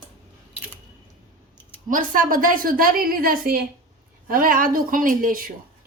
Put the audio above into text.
મરચાં બધાય સુધારી લીધા છે. હવે આદુ ખમણી લેશું.